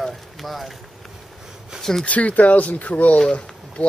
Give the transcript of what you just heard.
Mine. It's in 2000 Corolla, black.